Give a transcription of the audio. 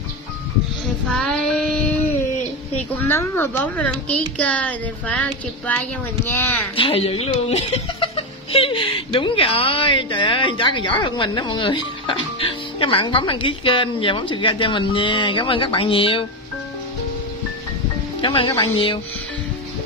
Thì phải thì cũng nóng mà bấm mà đăng ký kênh thì phải subscribe cho mình nha. Trời dữ luôn. Đúng rồi, trời ơi, cháu còn giỏi hơn mình đó mọi người. Các bạn bấm đăng ký kênh và bấm subscribe cho mình nha. Cảm ơn các bạn nhiều. Cảm ơn các bạn nhiều.